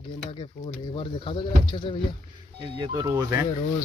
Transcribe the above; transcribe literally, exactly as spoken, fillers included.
गेंदा के फूल एक बार दिखा दो जरा अच्छे से भैया। ये तो रोज है। ये रोज।